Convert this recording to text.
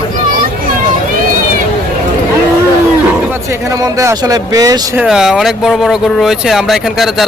দেখতে পাচ্ছি এখানের মধ্যে আসলে বেশ অনেক বড় বড় গরু রয়েছে। আমরা এখানকার যারা